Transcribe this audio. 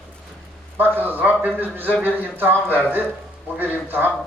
Bakınız, Rabbimiz bize bir imtihan verdi. Bu bir imtihan.